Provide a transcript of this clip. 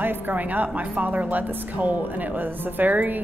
Life growing up, my father led this cult, and it was a very